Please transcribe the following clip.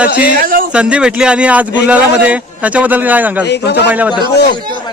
संधी भेटली आणि आज गुलालामध्ये, त्याच्याबद्दल काय सांगाल तुमच्या बैलाबद्दल?